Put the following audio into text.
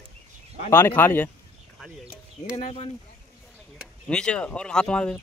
पानी खा लिए। खाली है। नहीं पानी। नीचे और हाथ मार।